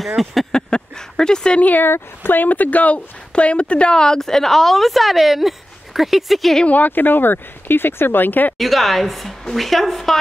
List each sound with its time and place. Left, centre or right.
0.2 s a woman's voice: centre
0.5 s a sound: left
1.8 s a woman's voice: left; by 6.5 s centre
6.7 s speech: left
8.5 s a woman's voice: centre